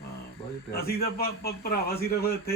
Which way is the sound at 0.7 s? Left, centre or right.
Left.